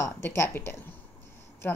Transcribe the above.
the capital. From